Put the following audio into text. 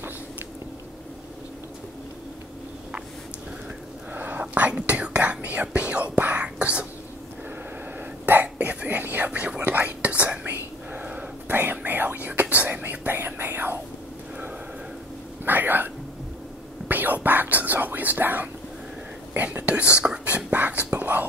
I do got me a P.O. box that if any of you would like to send me fan mail, you can send me fan mail. My uh, P.O. box is always down in the description box below.